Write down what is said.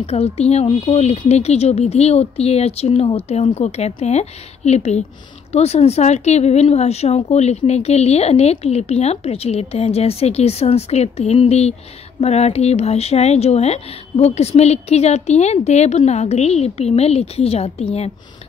निकलती हैं उनको लिखने की जो विधि होती है या चिन्ह होते हैं उनको कहते हैं लिपि। तो संसार की विभिन्न भाषाओं को लिखने के लिए अनेक लिपियां प्रचलित हैं, जैसे कि संस्कृत, हिंदी, मराठी भाषाएं जो हैं वो किस में लिखी जाती हैं? देवनागरी लिपि में लिखी जाती हैं।